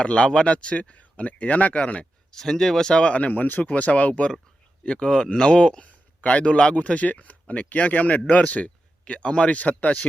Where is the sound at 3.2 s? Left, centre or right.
Left.